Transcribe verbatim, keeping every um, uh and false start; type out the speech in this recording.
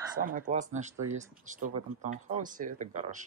Самое классное, что есть, что в этом таунхаусе, это гараж.